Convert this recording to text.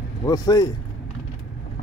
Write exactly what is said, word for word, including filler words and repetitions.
We'll see.